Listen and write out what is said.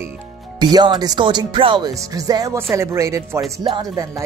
Beyond his coaching prowess, Driesell was celebrated for his larger-than-life